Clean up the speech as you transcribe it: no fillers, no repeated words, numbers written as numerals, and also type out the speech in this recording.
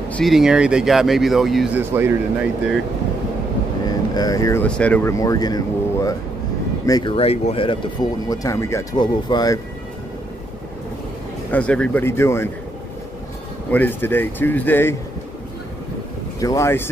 Seating area they got. Maybe they'll use this later tonight there. And here, let's head over to Morgan and we'll make a right. We'll head up to Fulton. What time we got? 12:05. How's everybody doing? What is today? Tuesday, July